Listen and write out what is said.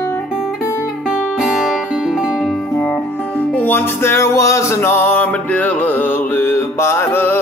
Once there was an armadillo lived by the